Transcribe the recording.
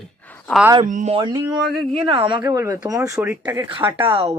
আর morning ওয়াকে গিয়ে না আমাকে বলবে তোমার শরীরটাকে খাটাও।